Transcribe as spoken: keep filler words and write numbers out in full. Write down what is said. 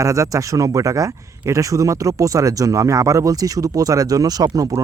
হাজার চারশো নব্বই টাকা। এটা শুধুমাত্র প্রচারের জন্য, আমি আবারও বলছি, শুধু প্রচারের জন্য, স্বপ্ন পূরণ।